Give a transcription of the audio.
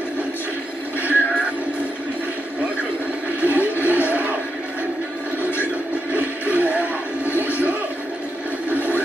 バカが。どうした。